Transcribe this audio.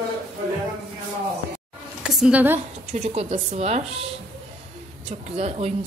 Bu kısımda da çocuk odası var. Çok güzel oyun.